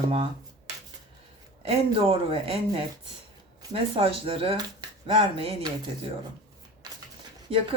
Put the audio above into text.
En doğru ve en net mesajları vermeye niyet ediyorum. Yakın